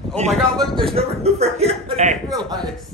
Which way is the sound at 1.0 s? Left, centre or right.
Right.